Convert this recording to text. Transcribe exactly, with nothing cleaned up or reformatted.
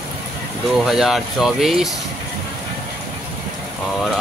दो हज़ार चौबीस। और।